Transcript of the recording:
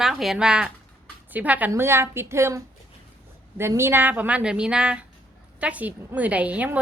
วางแผนว่า สิพากันเมื่อปิดเทอม เดือนมีนาประมาณเดือนมีนา จักสิมื้อใดยังบ่